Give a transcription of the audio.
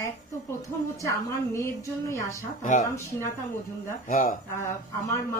এক তো প্রথম হচ্ছে আমার মেয়ের জন্যই আসা, তার নাম সিনাতা মজুমদার। আমার মা।